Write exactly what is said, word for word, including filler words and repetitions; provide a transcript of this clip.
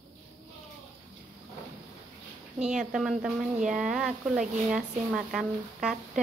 Ini ya teman-teman ya, aku lagi ngasih makan kadal.